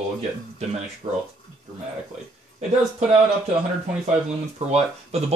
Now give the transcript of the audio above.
get diminished growth dramatically. It does put out up to 125 lumens per watt, but the